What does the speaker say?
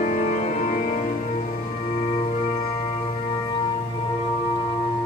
(no speech)